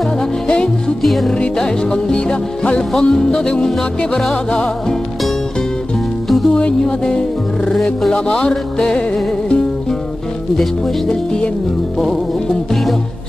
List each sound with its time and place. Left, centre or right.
0.5 s music: centre
1.0 s music: centre
1.6 s music: centre
2.9 s music: centre
3.3 s music: centre
6.2 s music: centre
6.5 s music: centre
7.7 s music: centre
8.1 s music: centre
11.1 s music: centre